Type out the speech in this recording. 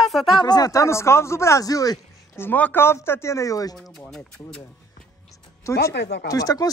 Tá representando os calvos do Brasil aí. Os maiores calvos que tá tendo aí hoje. Tu tá.